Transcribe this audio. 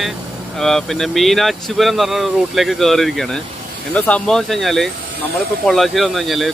പിന്നെ മീനാക്ഷിപുരം എന്ന് പറഞ്ഞ റൂട്ടിലേക്ക് കയറിയിരിക്കുകയാണ്. എന്താ സംഭവം വെച്ച് കഴിഞ്ഞാൽ നമ്മളിപ്പോൾ പൊള്ളാച്ചിയിൽ വന്നു കഴിഞ്ഞാൽ